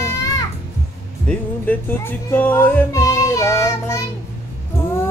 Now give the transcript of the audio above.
ढूंढे तुझको ये मेरा मन।